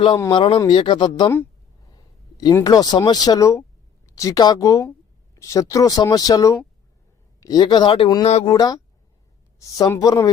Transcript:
మరణం ఏకతత్వం. ఇంట్లో సమస్యలు, చికాకు, శత్రు సమస్యలు ఏకధాటి ఉన్నా కూడా సంపూర్ణ.